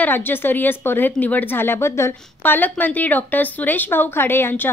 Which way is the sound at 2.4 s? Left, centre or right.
Left.